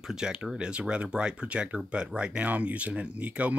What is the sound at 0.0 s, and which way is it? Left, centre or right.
Speech, centre.